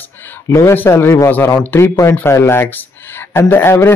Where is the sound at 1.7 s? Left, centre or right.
Left.